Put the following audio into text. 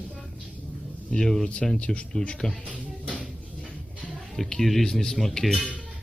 Євроцентів штучка. Такі різні смаки.